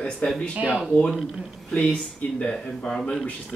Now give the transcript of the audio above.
Establish their own place in the environment, which is the